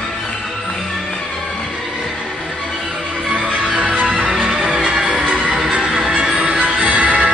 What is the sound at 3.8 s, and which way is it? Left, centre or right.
Music, right.